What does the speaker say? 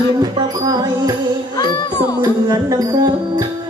ประภัย เสมือนดังฟ้า